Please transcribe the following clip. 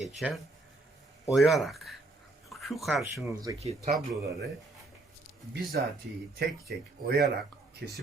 Geçer. Oyarak şu karşınızdaki tabloları bizatihi tek tek oyarak kesip.